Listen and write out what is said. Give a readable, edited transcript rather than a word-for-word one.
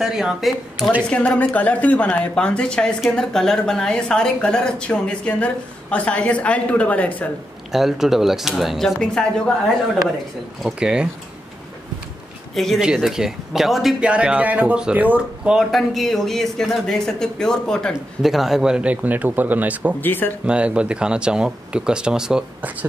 Sir यहाँ पे। और इसके अंदर हमने कलर भी बनाए, 5 से 6 इसके अंदर कलर बनाए, सारे कलर अच्छे होंगे इसके अंदर। और sizes L to double XL। L to double XL रहेंगे। जंपिंग साइज होगा एल और double XL. Okay. एक ये देखिए, बहुत ही प्यारा डिजाइन होगा, प्योर कॉटन की होगी इसके अंदर, देख सकते हैं प्योर कॉटन। देखना एक बार, एक मिनट ऊपर करना इसको। जी सर। मैं एक बार दिखाना चाहूँगा कि कस्टमर्स को अच्छे।